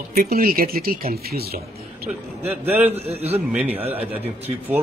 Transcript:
People will get little confused on that. There isn't many. I think 3-4.